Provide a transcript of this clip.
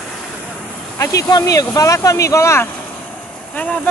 Aqui comigo, vai lá comigo, ó lá. Vai lá, vai.